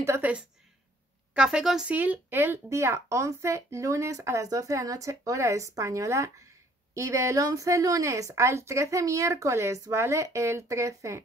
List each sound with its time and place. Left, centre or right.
1.3 s a woman's voice: centre
1.9 s speech: right